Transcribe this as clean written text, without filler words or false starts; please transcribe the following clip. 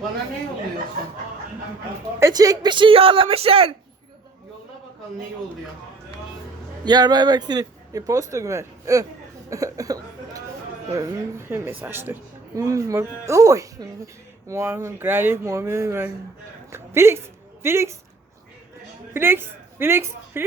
Bana ne yolluyorsun? E çekmişsin yollamışsın. Yolla bakalım ne yolluyor. Yarbay bak seni. E posta güven. Mesajdır. Bak. Oy. Muhammed Granny Muhammed Felix. Felix. Felix. Felix. Felix.